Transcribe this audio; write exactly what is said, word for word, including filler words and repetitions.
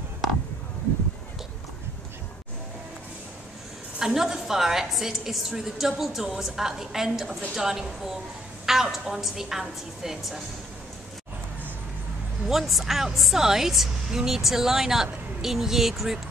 Another fire exit is through the double doors at the end of the dining hall out onto the amphitheatre. Once outside, you need to line up in year group.